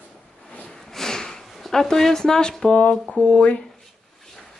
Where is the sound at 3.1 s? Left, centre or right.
Left.